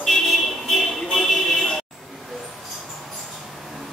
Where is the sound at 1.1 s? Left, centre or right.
Centre.